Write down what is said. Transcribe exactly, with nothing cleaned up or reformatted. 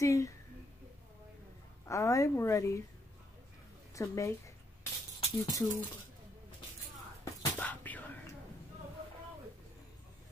See, I'm ready to make YouTube popular.